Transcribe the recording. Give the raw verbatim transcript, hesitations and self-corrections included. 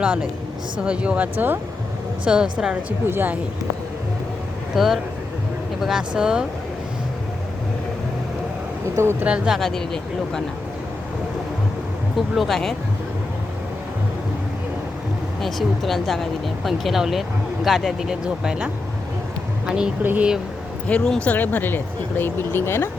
आलोय. सहजयोगाचं सहस्राराची पूजा आहे. तर हे बघा, असं इथं उतरायला जागा दिलेली आहे लोकांना. खूप लोक आहेत. अशी उतरायला जागा दिली आहे, पंखे लावलेत, गाद्या दिल्यात झोपायला. आणि इकडे हे हे रूम सगळे भरलेले आहेत. इकडे ही बिल्डिंग आहे ना.